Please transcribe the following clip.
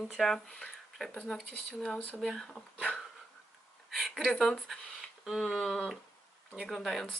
Wczoraj paznokcie ściągnęłam sobie, gryząc, nie oglądając.